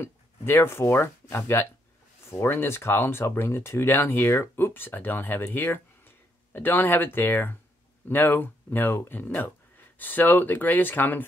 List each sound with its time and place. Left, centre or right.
0.0 s speech: left